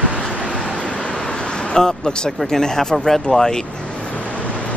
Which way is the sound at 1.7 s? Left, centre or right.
Centre.